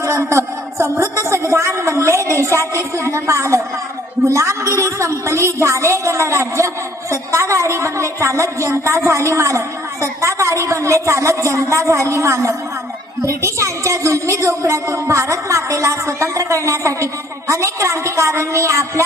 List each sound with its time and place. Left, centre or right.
0.0 s a woman's voice: right